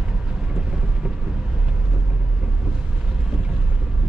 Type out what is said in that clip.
(no speech)